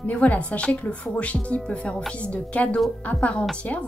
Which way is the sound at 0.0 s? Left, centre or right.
Left.